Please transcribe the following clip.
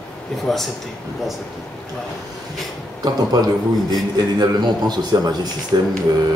Il faut accepter. Il faut accepter. Voilà. Quand on parle de vous, indéniablement, on pense aussi à Magic System.